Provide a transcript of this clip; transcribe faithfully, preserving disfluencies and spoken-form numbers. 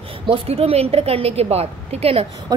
Mosquito में enter करने के बाद, ठीक है ना, और।